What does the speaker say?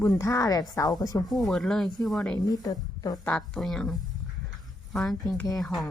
บุญท่าแบบเสากับชมพู่เบิดเลย คือบ่ได้มีตัวตัดตัวหยัง เพราะมันเป็นแค่ห้อง